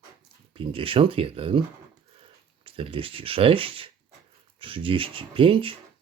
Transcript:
51, 46, 35.